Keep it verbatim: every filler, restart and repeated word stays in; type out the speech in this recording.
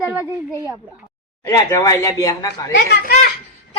દરવાજે જઈએ આપણે. અલ્યા જવાય, અલ્યા બે ના કરે. કાકા.